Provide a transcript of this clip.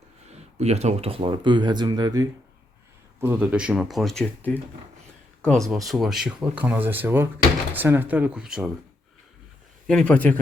Bu yataq otaqları böyük həcmdədir. Burada da döşəmə parketdir. Qaz var, su var, işıq var, kanalizasiya var. Sənədlər də kupçadır. Yəni ipoteka.